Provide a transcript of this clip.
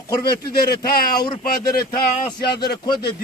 Qurbetî der ê, ta Avrupa der ê, ta Asya der ê, kot de.